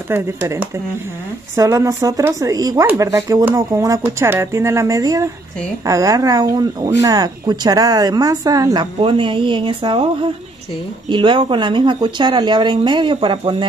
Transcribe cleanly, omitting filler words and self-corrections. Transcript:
Es diferente. Solo nosotros igual, ¿verdad? Que uno con una cuchara tiene la medida. Sí. Agarra una cucharada de masa, la pone ahí en esa hoja. Sí. Y luego con la misma cuchara le abre en medio para poner.